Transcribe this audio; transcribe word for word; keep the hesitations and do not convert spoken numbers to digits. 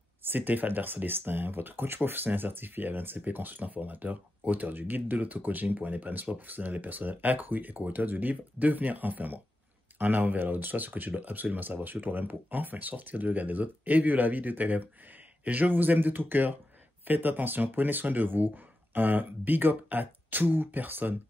C'était Fadler Célestin, votre coach professionnel certifié R N C P, consultant formateur, auteur du guide de l'auto-coaching pour un épanouissement professionnel et personnel accru et co-auteur du livre Devenir enfin moi. En avant vers la haute soi, ce que tu dois absolument savoir sur toi-même pour enfin sortir du regard des autres et vivre la vie de tes rêves. Et je vous aime de tout cœur. Faites attention, prenez soin de vous. Un big up à toute personne.